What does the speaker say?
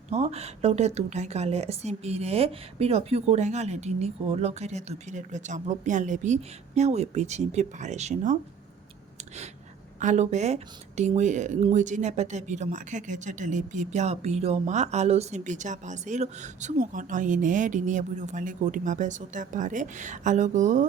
နော်လုပ်တဲ့သူတိုင်းကလည်းအဆင်ပြေတယ်ပြီးတော့ဖြူကိုတိုင်းကလည်းဒီနည်းကိုလုပ်ခဲ့တဲ့သူဖြစ်တဲ့အတွက်ကြောင့်မလို့ပြန်လည်ပြီးမျှဝေပေးခြင်းဖြစ်ပါတယ်ရှင်နော်အားလုံးပဲဒီငွေကြေးနဲ့ပတ်သက်ပြီးတော့မှအခက်အခဲချက်တက်လေးပြေပြောက်ပြီးတော့မှအားလုံးဆင်ပြေကြပါစေလို့ဆုမွန်ကောင်းတောင်းရင်းနဲ့ဒီနေ့ရဲ့ဗီဒီယိုဖိုင်လေးကိုဒီမှာပဲဆုံးသတ်ပါတယ်အားလုံးကို။